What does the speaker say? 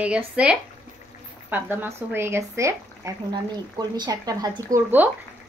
হয়ে গেছে, পাবদা মাছও হয়ে গেছে। এখন আমি কলমি শাকটা ভাজি করব।